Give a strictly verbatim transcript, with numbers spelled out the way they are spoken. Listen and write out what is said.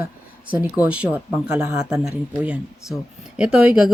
Sa negosyo at pangkalahatan na rin po yan. So, ito ay gagawin.